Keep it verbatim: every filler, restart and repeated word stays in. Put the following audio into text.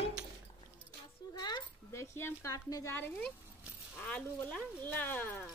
आंसू है, देखिए हम काटने जा रहे हैं आलू वाला ला।